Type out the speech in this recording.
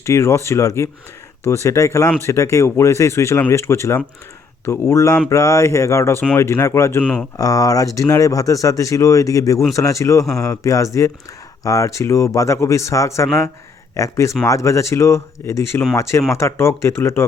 মিষ্টির রস ছিল আর কি। তো সেটাই খেলাম, সেটাকে উপরে এসেই শুয়েছিলাম, রেস্ট করছিলাম। তো উঠলাম প্রায় 11টার সময় ডিনার করার জন্য। আর আজ ডিনারে ভাতের সাথে ছিল এদিকে বেগুন সানা ছিল পেঁয়াজ দিয়ে, আর ছিল বাঁধাকপির শাক সানা, এক পিস মাছ ভাজা ছিল, এদিক ছিল মাছের মাথার টক, তেঁতুলের টক।